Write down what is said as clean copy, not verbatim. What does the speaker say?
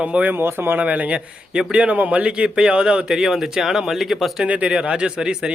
ரொம்பவே மோசமான வேலைங்க. எப்படியோ நம்ம மல்லிக்கு இப்பயாவது அவ தெரிய வந்துச்சு. ஆனால் மல்லிக்கு ஃபர்ஸ்ட் இருந்தே தெரியும் ராஜேஸ்வரி.